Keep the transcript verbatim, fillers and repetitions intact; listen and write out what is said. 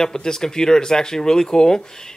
Up with this computer. It's actually really cool.